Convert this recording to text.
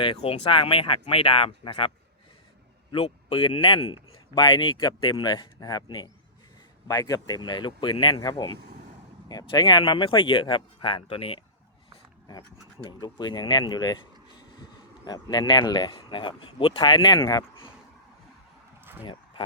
โครงสร้างไม่หักไม่ดามนะครับ ลูกปืนแน่นใบนี่เกือบเต็มเลยนะครับนี่ ใบเกือบเต็มเลย ลูกปืนแน่นครับผม ครับใช้งานมาไม่ค่อยเยอะครับ ผ่านตัวนี้ นะครับนี่ลูกปืนยังแน่นอยู่เลย นะครับแน่นๆเลยนะครับบูทท้ายแน่นครับ นี่ครับ